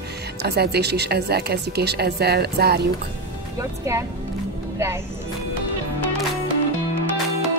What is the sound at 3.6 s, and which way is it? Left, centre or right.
Speech, centre.